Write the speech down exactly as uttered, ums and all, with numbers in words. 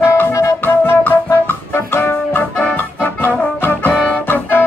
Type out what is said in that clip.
(no speech)